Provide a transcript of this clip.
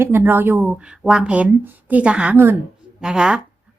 ม็ดเงินรออยู่ วางแผนที่จะหาเงินนะคะ